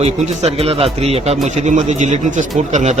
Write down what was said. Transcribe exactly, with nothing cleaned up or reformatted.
एकोणतीस तारखेला रात्री एका मशिदीमध्ये जिलेटिनचा स्फोट करण्यात.